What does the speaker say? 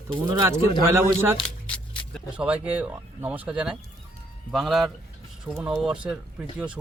তো বন্ধুরা, আজকে পয়লা বৈশাখ, সবাইকে নমস্কার জানাই। বাংলার শুভ নববর্ষের প্রীতি ও।